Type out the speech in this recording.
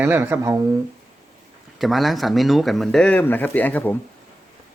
งแล้วนะครับ เฮาจะมารังสรรค์เมนูกั๋นเหมือนเดิมนะครับ ปี้อ้ายครับผม